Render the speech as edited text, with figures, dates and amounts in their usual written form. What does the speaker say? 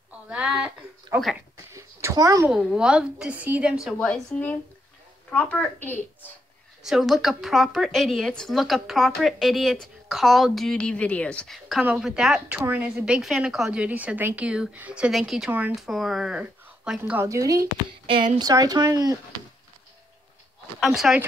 All that. Okay. Torin will love to see them. So what is the name? Proper Idiots. So look up Proper Idiots. Look up Proper Idiots Call of Duty videos. Come up with that. Torin is a big fan of Call of Duty, so thank you. So thank you, Torin, for liking Call of Duty. And sorry, Torin. I'm sorry.